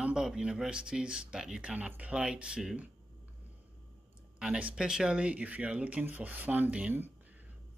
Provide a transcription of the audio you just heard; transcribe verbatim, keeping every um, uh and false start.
Number of universities that you can apply to, and especially if you are looking for funding.